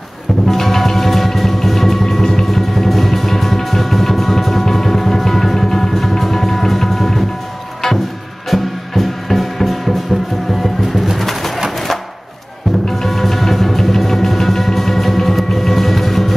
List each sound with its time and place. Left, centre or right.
0.5 s music: centre
8.5 s music: centre
11.1 s bird: centre
11.7 s a sound: centre
13.0 s music: centre